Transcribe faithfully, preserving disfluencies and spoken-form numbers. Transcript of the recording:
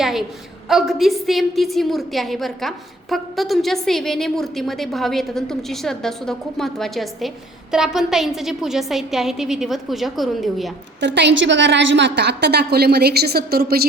आहे. अगदी सेम तीच ही मूर्ती आहे बरं का. फक्त तुमच्या सेवेने मूर्तीमध्ये भाव येतात आणि तुमची श्रद्धासुद्धा खूप महत्त्वाची असते. तर आपण ताईंचं जे पूजा साहित्य आहे ते विधिवत पूजा करून देऊया. तर ताईंची बघा राजमाता आत्ता दाखवल्यामध्ये एकशे सत्तर रुपयाची.